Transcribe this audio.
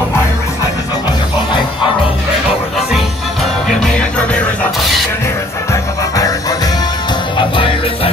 A pirate's life is a wonderful life, a roving over the sea. Give me a career as a buccaneer, it's the life of a pirate for me. A pirate's life.